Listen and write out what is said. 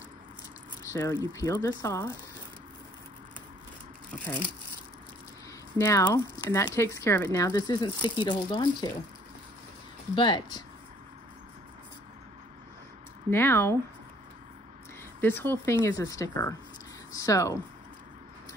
So you peel this off. Okay. Now, and that takes care of it. Now, this isn't sticky to hold on to, but now this whole thing is a sticker. So